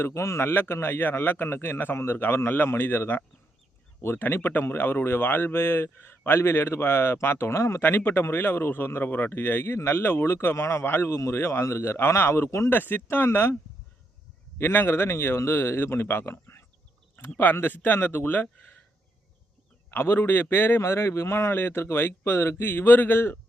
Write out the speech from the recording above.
இருக்கும் நல்ல கண்ணு ஐயா நல்ல கண்ணுக்கும் என்ன சம்மந்தம் இருக்குது? அவர் நல்ல மனிதர் தான். ஒரு தனிப்பட்ட முறை அவருடைய வாழ்வியல் எடுத்து பார்த்தோன்னா நம்ம தனிப்பட்ட முறையில் அவர் ஒரு சுதந்திர போராட்ட தியாகி, நல்ல ஒழுக்கமான வாழ்வு முறையை வாழ்ந்திருக்கார். ஆனால் அவர் கொண்ட சித்தாந்தம் என்னங்கிறத நீங்கள் வந்து இது பண்ணி பார்க்கணும். இப்போ அந்த சித்தாந்தத்துக்குள்ளே அவருடைய பேரை மதுரை விமான நிலையத்திற்கு வைப்பதற்கு இவர்கள்